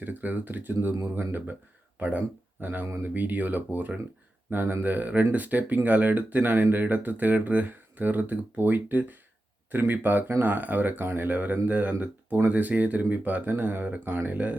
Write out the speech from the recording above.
இருக்கிறது திருச்செந்தூர் முருகன் படம். அதை நான் வந்து வீடியோவில் போடுறேன். நான் அந்த 2 ஸ்டெப்பிங்கால் எடுத்து நான் இந்த இடத்தை தேடுறதுக்கு போயிட்டு திரும்பி பார்க்குறேன். நான் அவரை காணல. அவர் அந்த போன திசையே திரும்பி பார்த்தேன், நான் அவரை காணல.